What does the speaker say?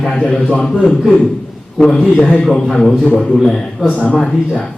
การจราจรเพิ่มขึ้น ควรที่จะให้กรมทางหลวงชนบทดูแล ก็สามารถที่จะ